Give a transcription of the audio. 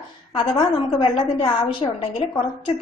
അഥവാ നമുക്ക് വെള്ളത്തിന്റെ ആവശ്യമുണ്ടെങ്കിൽ കുറച്ച്